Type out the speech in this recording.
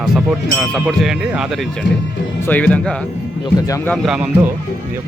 Support చేయండి, ఆదరించండి. So ఈ విధంగా ఈ యొక్క జంగాం గ్రామంలో ఈ యొక్క